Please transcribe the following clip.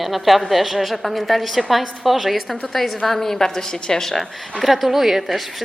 Naprawdę, że pamiętaliście Państwo, że jestem tutaj z Wami i bardzo się cieszę. Gratuluję też.